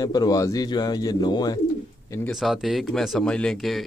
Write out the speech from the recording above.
परवाज़ी जो है ये 9 है, इनके साथ एक मैं समझ लें कि।